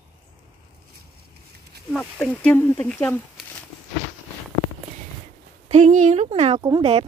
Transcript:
Mọc từng chùm từng chùm. Thiên nhiên lúc nào cũng đẹp.